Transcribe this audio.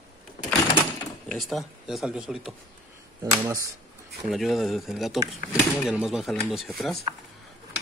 Y ahí está, ya salió solito. Ya nada más con la ayuda del gato, pues, ya nomás van jalando hacia atrás.